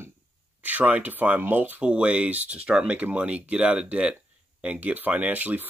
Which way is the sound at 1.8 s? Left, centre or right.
Right.